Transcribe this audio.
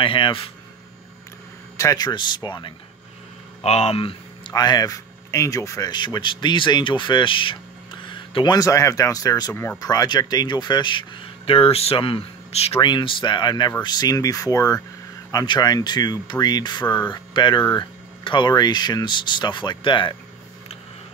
I have tetras spawning. I have angelfish, which these angelfish, the ones I have downstairs are more project angelfish. There are some strains that I've never seen before. I'm trying to breed for better colorations, stuff like that.